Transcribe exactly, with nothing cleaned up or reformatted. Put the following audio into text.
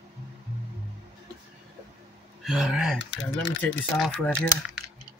All right, let me take this off right here.